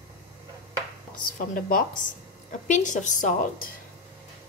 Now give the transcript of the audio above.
From the box, a pinch of salt.